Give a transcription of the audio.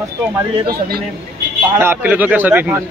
तो हमारे लिए तो सभी ने पहाड़ आपके लिए तो क्या सभी।